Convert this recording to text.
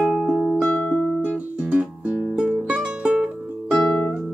(no speech)